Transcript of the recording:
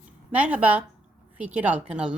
Merhaba, Fikir Al kanalına.